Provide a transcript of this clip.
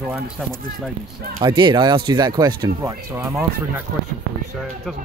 Do I understand what this lady's saying? I did. I asked you that question. Right, so I'm answering that question for you, sir. It doesn't.